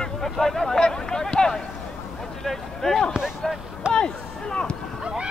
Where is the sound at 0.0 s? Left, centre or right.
Centre.